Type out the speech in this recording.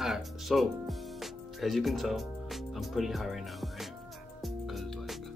Alright, so as you can tell, I'm pretty high right now, right? Because like